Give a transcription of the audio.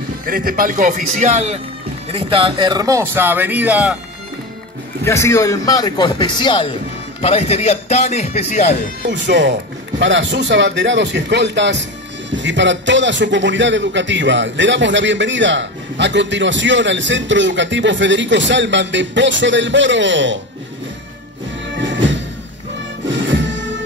En este palco oficial, en esta hermosa avenida que ha sido el marco especial para este día tan especial. Uso para sus abanderados y escoltas y para toda su comunidad educativa. Le damos la bienvenida a continuación al Centro Educativo Federico Salman de Pozo del Moro.